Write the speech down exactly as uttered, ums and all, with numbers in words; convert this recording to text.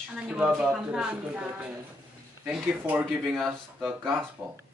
खुदा 하나님 아버지 बाप, तेरा शुक्र 감사합니다. करते हैं। Thank you for giving us the gospel.